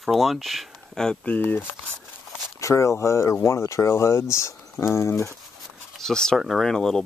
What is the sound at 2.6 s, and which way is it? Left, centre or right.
Speech, left.